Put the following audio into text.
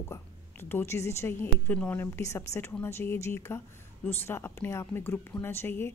होगा। तो दो चीज़ें चाहिए, एक तो non empty subset होना चाहिए जी का, दूसरा अपने आप में ग्रुप होना चाहिए।